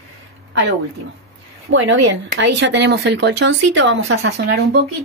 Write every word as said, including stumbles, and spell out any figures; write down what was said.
A lo último. Bueno, bien, ahí ya tenemos el colchoncito, vamos a sazonar un poquito.